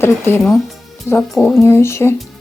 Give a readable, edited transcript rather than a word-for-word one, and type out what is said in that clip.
Третину заповнюючи.